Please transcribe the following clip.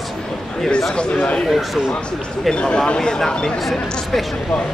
Here in Scotland, but also in Malawi, and that makes it special.